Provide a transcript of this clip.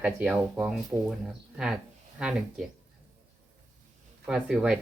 ก็สิเอาของปูนะครับ5517ว่าซื้อไว้